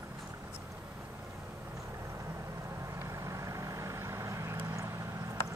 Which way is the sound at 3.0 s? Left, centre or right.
Right.